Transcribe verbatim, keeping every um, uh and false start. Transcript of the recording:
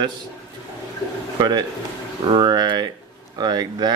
This, put it right like that.